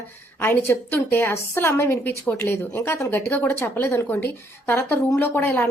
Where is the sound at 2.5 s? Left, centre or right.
Left.